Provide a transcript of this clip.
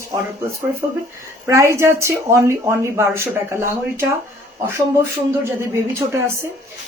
Order place করে ফেলবেন। Price যাচ্ছে অনলি অনলি 1200 টাকা। লাহোরিটা অসম্ভব সুন্দর, যাদের বেবি ছোট আছে।